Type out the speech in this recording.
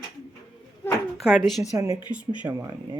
Kardeşin seninle küsmüş ama anne.